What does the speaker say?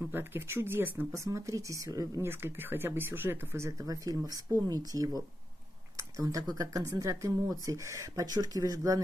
Платке, в чудесном. Посмотрите несколько хотя бы сюжетов из этого фильма, вспомните его. Он такой, как концентрат эмоций, подчеркиваешь главное.